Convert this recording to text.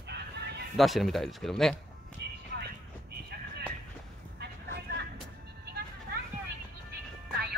出してるみたいですけどね。